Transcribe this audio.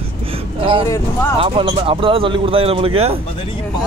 ஆமா, நம்ம அப்படிதான் சொல்லி கொடுத்தாங்க நம்மளுக்கு.